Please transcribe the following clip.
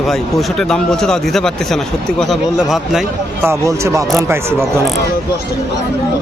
ভাই 65 দাম বলছে, তাও দিতে পারতেছে না। সত্যি কথা বললে ভাত নাই, তা বলছে বাপজান পাইছি, বাপজান।